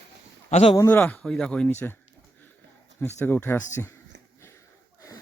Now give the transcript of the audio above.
আচ্ছা বন্ধুরা, ওই দেখো, ওই নিচে, নিচ থেকে উঠে আসছি।